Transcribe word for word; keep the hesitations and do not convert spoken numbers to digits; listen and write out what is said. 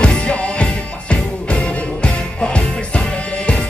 Pasión, qué pasión. Confesar.